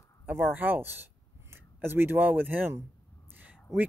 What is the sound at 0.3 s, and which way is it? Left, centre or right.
Speech, right.